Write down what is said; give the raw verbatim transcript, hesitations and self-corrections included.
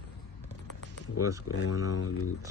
What's going on, YouTube?